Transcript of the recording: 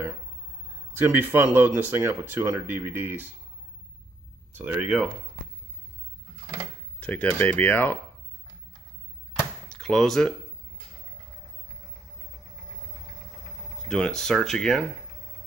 It's going to be fun loading this thing up with 200 DVDs. So there you go. Take that baby out. Close it. It's doing its search again.